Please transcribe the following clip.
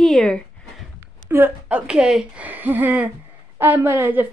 Here. Okay. I'm gonna.